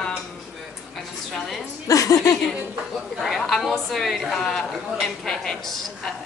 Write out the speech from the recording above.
An Australian living in Korea. I'm also MKH.